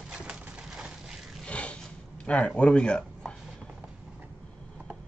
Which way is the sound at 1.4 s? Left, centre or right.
Centre.